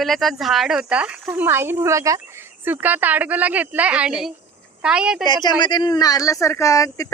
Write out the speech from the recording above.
ताडगोल्याचा झाड होता. माईने बघा सुका ताडगोला घेतलाय आणि काय आहे त्याच्यात? त्याच्यामध्ये नारळासारखा ते.